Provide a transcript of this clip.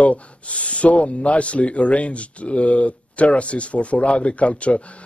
So nicely arranged terraces for agriculture.